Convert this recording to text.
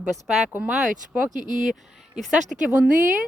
Безпеку, мають спокій, і все ж таки вони.